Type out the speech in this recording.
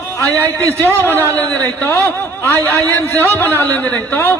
IIT सेहो बना लेने रहितहुँ, IIM सेहो बना लेने रहितहुँ।